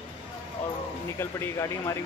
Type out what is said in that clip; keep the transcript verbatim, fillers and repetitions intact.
और निकल पड़ी गाड़ी हमारी।